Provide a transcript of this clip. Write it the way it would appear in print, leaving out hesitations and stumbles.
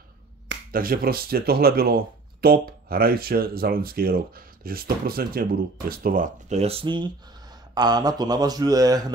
Takže prostě tohle bylo top hrajče za loňský rok. Takže 100% budu pěstovat, to je jasný. A na to navazuje.